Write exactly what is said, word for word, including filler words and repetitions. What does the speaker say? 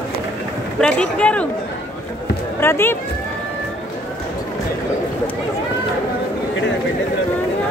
ప్రదీప్ గారు, ప్రదీప్.